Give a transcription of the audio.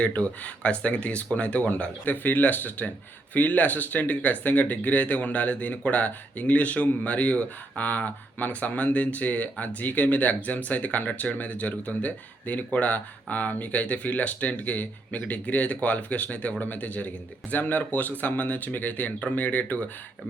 ఖచ్చితంగా తీసుకొని అయితే ఉండాలి. అయితే ఫీల్డ్ అసిస్టెంట్కి ఖచ్చితంగా డిగ్రీ అయితే ఉండాలి. దీనికి కూడా ఇంగ్లీషు మరియు మనకు సంబంధించి ఆ జీకే మీద ఎగ్జామ్స్ అయితే కండక్ట్ చేయడం అయితే జరుగుతుంది. దీనికి కూడా మీకైతే ఫీల్డ్ అసిస్టెంట్కి మీకు డిగ్రీ అయితే క్వాలిఫికేషన్ అయితే ఇవ్వడం అయితే జరిగింది. ఎగ్జామినర్ పోస్ట్కి సంబంధించి మీకు అయితే ఇంటర్మీడియట్.